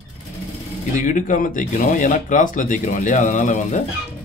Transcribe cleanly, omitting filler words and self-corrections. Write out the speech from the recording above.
இது இழுக்காமல் தைக்கணும், ஏன்னா கிராஸில் தைக்கிறோம் இல்லையா, அதனால் வந்து.